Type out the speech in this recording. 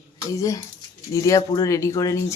এই যে দিদিয়া পুরো রেডি করে নিয়েছে।